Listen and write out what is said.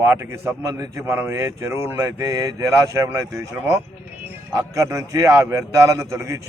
వాటికి సంబంధించి మనం ఏ చెరువులను అయితే, ఏ జలాశయంలో అయితే వేసినామో అక్కడి నుంచి ఆ వ్యర్థాలను తొలగించి.